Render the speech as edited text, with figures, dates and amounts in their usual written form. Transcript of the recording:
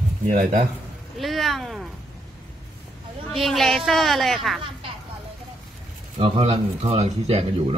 มีอะไรจ๊ะ เรื่อง ยิงเลเซอร์เลยค่ะ เราเขากำลังชี้แจงกันอยู่